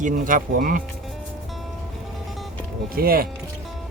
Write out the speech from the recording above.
กินครับผม โอเค